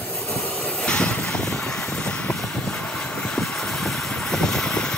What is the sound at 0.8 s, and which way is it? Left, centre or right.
Vehicle, centre.